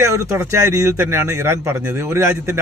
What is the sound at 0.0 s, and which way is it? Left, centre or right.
A man's voice, centre.